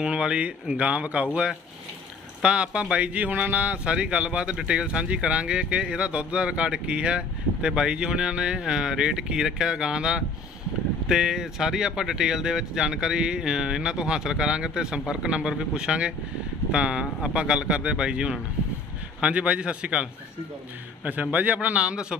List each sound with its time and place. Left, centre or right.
0.0 s speech: centre